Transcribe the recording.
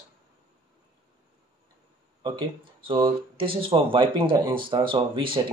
Okay, so this is for wiping the instance or resetting.